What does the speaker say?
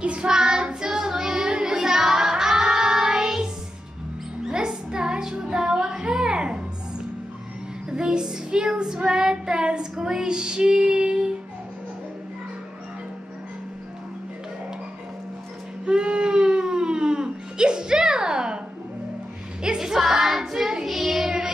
It's fun to look with our eyes. Let's touch with our hands. This feels wet and squishy. It's Jello! It's fun to hear.